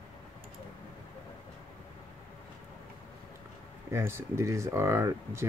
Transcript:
Yes, this is our